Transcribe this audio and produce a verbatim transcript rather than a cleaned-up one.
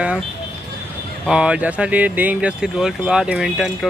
और जैसा कि day industry role के बाद इवेंटन।